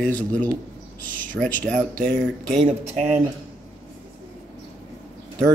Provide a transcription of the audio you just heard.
Is a little stretched out there. Gain of 10. Third.